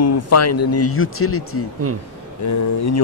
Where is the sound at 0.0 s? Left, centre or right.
Left.